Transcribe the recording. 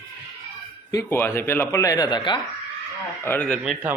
પીકવા છે, પેલા પલાળ્યા હતા કા? હળદર મીઠા.